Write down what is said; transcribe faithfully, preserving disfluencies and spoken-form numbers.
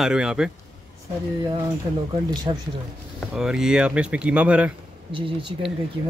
आ रहे हो यहाँ पे? सर ये यहाँ का लोकल डिश है शुरू है। और ये आपने इसमें कीमा भरा है? जी जी, चिकन का कीमा।